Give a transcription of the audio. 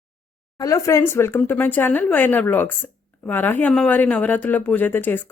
Hello friends, welcome to my channel YNR vlogs. Varahi అమ్మవారి నవరాత్రుల పూజ అయితే.